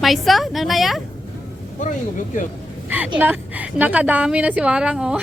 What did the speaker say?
맛있어? Nanaya? 호랑이 이거 몇 개야? Nakadami na si Warang, oh.